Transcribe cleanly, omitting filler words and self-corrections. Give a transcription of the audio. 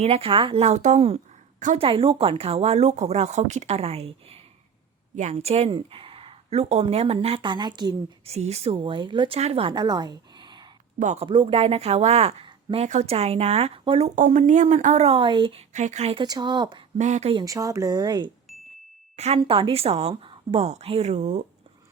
นี้นะคะ เราต้องเข้าใจลูกก่อนค่ะว่าลูกของเราเขาคิดอะไร อย่างเช่น ลูกอมเนี้ยมันหน้าตาน่ากิน สีสวย รสชาติหวานอร่อย บอกกับลูกได้นะคะว่า แม่เข้าใจนะ ว่าลูกอมมันเนี่ยมันอร่อย ใครๆก็ชอบ แม่ก็ยังชอบเลย ขั้นตอนที่2บอกให้รู้